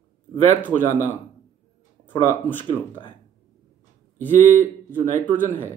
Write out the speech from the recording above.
व्यर्थ हो जाना थोड़ा मुश्किल होता है। ये जो नाइट्रोजन है।